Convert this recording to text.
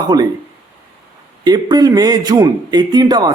তাহলে এপ্রিল, মে, জুন এই তিনটা মাস।